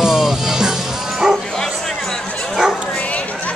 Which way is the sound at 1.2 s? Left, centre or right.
Centre.